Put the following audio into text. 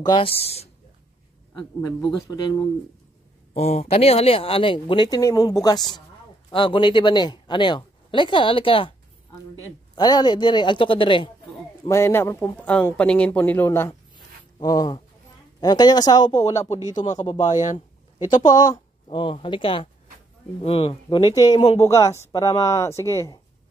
Bugas. May bugas pa din mong. Oh, kani hali ani gunitin ni imong bugas. Ah, guniti ba ni? Ano yo? Halika, halika. Ano din? Ali, ali dire, agto ka dire. May na po ang paningin po ni Lola. Oh. Ang kanyang asawa po wala po dito, mga kababayan. Ito po oh. Oh, halika. Gunitin imong bugas para ma sige.